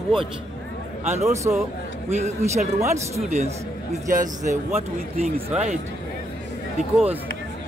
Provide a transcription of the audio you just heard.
Watch. And also, we shall reward students with just what we think is right, because